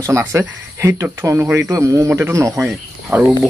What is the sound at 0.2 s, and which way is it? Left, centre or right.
Speech, right.